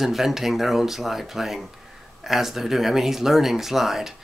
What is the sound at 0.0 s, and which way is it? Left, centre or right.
Speech, centre.